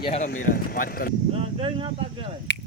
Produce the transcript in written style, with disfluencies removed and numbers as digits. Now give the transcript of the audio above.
હેડો મીરા વાત કર. જય માતા કહેવાય.